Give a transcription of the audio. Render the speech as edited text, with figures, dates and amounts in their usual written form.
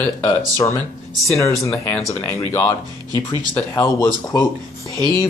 sermon, Sinners in the Hands of an Angry God, he preached that hell was, quote, paved